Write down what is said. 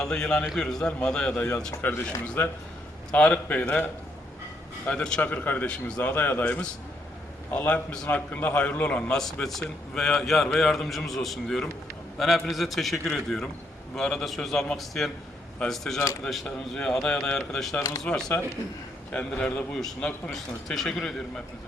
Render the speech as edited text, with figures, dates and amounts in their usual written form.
İlan ediyoruz değil mi? Aday adayı Yalçın kardeşimiz de. Tarık Bey de, Kadir Çakır kardeşimiz de aday adayımız. Allah hepimizin hakkında hayırlı olan nasip etsin veya yar ve yardımcımız olsun diyorum. Ben hepinize teşekkür ediyorum. Bu arada söz almak isteyen gazeteci arkadaşlarımız veya aday aday arkadaşlarımız varsa kendileri de buyursunlar, konuşsunlar. Teşekkür ediyorum hepinize.